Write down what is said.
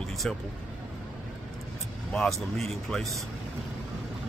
Temple, Muslim meeting place.